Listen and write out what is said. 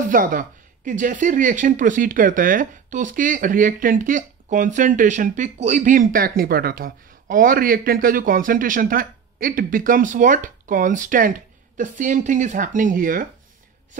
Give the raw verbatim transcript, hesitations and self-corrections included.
ज़्यादा कि जैसे रिएक्शन प्रोसीड करता है तो उसके रिएक्टेंट के कॉन्सेंट्रेशन पे कोई भी इम्पैक्ट नहीं पड़ रहा था और रिएक्टेंट का जो कॉन्सेंट्रेशन था it becomes what? Constant. The same thing is happening here.